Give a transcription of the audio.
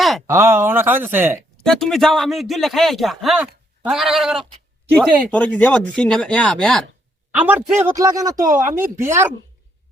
হ্যাঁ, ওনা খাওয়াইতেছে। তে তুমি যাও, আমি দুই লেখাই আইগা। হ্যাঁ, কি? তোরা কি যাবা দিছিস না ইয়া বিয়ার? আমার যে হত লাগে না তো, আমি বিয়ার।